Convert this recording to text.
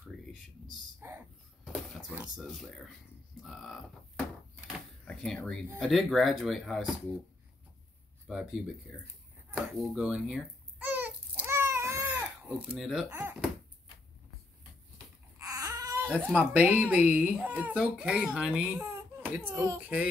Creations. That's what it says there. I can't read. I did graduate high school by Pubic Hair. But we'll go in here. Open it up. That's my baby. It's okay, honey. It's okay.